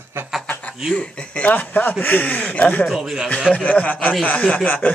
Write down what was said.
You told me that, man. I mean.